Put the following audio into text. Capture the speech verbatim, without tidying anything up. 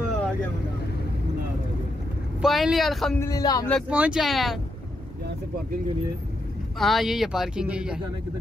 आ गया। फाइनली अल्हम्दुलिल्लाह हम लोग पहुंच आए हैं। यहाँ से पार्किंग के लिए। हाँ यही है पार्किंग, यही है।